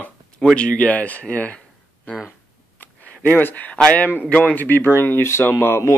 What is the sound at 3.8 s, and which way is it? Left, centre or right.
Speech, left.